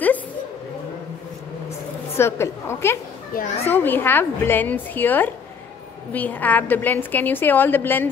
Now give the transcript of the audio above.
This circle, okay? Yeah. So we have blends here. We have the blends. Can you say all the blends?